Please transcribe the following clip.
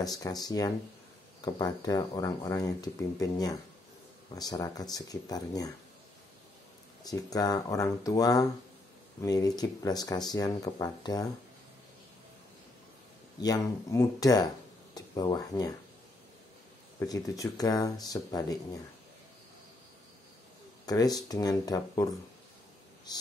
Kasihan kepada orang-orang yang dipimpinnya, masyarakat sekitarnya. Jika orang tua memiliki belas kasihan kepada yang muda di bawahnya, begitu juga sebaliknya. Keris dengan dapur.